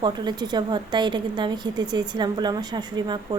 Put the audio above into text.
পটলের চুচা ভর্তা, এটা কিন্তু আমি খেতে চেয়েছিলাম বলে আমার শাশুড়ি মা।